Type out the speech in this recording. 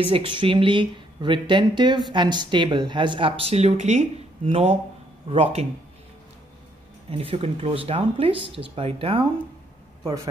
Is extremely retentive and stable, has absolutely no rocking. And if you can close down, please, just bite down. Perfect.